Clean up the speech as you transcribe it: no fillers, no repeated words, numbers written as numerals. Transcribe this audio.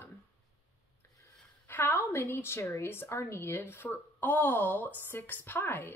How many cherries are needed for all 6 pies?